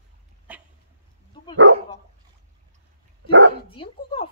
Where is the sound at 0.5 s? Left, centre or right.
Centre.